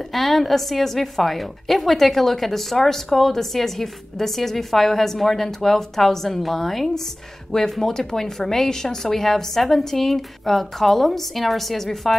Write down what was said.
and a CSV file. If we take a look at the source code, the CSV file has more than 12,000 lines with multiple information. So we have 17 columns in our CSV file.